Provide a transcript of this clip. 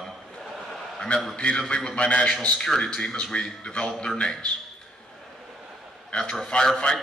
I met repeatedly with my national security team as we developed their names. After a firefight